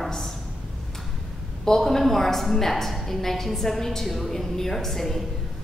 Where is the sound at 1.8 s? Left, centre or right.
Centre.